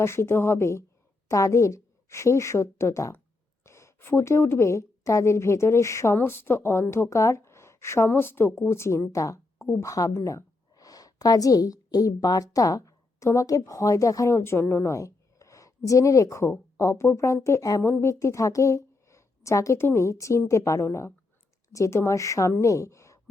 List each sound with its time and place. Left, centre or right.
0.0 s a woman's voice: left
6.1 s a woman's voice: left
14.9 s a sound: left
15.9 s a woman's voice: left